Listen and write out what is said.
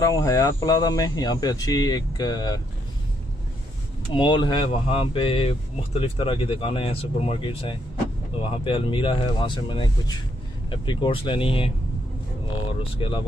रहा हूँ हयात प्लाजा में। यहाँ पे अच्छी एक मॉल है, वहाँ पे मुख्तलिफ़ तरह की दुकानें हैं, सुपर मार्केट्स हैं। तो वहाँ पे अलमीरा है, वहाँ से मैंने कुछ एप्रीकोट्स लेनी है और उसके अलावा।